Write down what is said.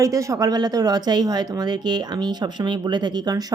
বাড়িতে সকালবেলা তো রচাই হয়, তোমাদেরকে আমি সবসময় বলে থাকি, কারণ।